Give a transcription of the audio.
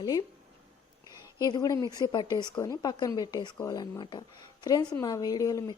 ఇది కూడా మిక్సీ పట్టేసుకొని పక్కన పెట్టేసుకోవాలన్నమాట. ఫ్రెండ్స్, మా వీడియోలు మీకు